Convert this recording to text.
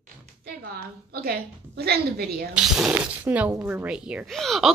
They're gone. Okay, let's end the video. No, we're right here.